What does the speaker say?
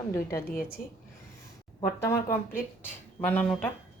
দুইটা দিয়েছি। ভর্তা আমার কমপ্লিট বানানোটা।